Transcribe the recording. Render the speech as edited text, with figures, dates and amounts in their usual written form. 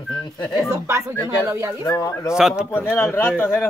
Esos pasos yo no lo había visto. Lo vamos a poner al rato a hacer.